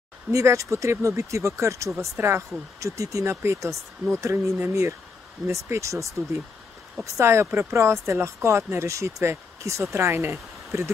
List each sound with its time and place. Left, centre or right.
0.3 s speech: right
2.1 s speech: right
2.8 s speech: right
7.2 s speech: right